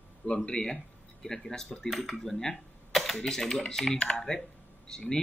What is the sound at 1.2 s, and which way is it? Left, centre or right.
Speech, centre.